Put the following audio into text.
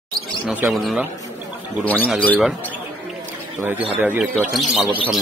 নমস্কার বন্ধুরা, good morning. আজ রবিবার, তো ভাইটি হাটে আজকে দেখতে পাচ্ছেন মালপত্র সব।